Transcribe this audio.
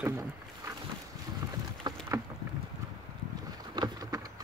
Mann.